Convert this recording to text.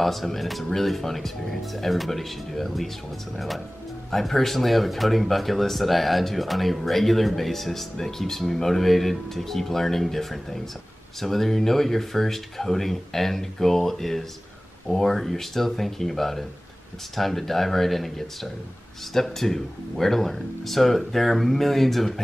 Awesome, and it's a really fun experience that everybody should do at least once in their life. I personally have a coding bucket list that I add to on a regular basis that keeps me motivated to keep learning different things. So whether you know what your first coding end goal is, or you're still thinking about it, it's time to dive right in and get started. Step 2, where to learn. So there are millions of